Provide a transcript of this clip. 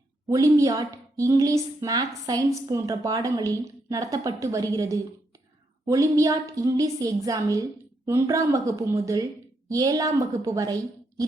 Olympiad English, maths, science போன்ற பாடங்களில் நடத்தப்பட்டு வருகிறது. ஒலிம்பியாட் இங்கிலீஷ் எக்ஸாமில் 1ஆம் வகுப்பு முதல் 7ஆம் வகுப்பு வரை.